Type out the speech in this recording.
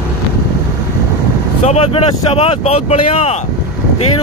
शाबाश बेटा शाबाश, बहुत बढ़िया। तीन।